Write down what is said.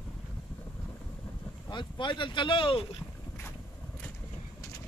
आज पैदल चलो।